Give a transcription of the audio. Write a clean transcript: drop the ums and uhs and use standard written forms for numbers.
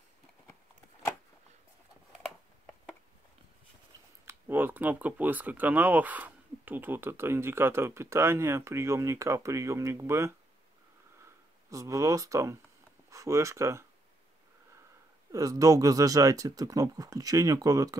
Вот кнопка поиска каналов. Тут вот это индикатор питания, приемник А, приемник Б. Сброс там, флешка. Долго зажать, это кнопка включения, коротко.